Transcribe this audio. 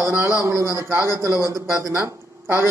அதனால அவங்களுக்கு அந்த காகத்துல வந்து பார்த்தீங்கன்னா காக.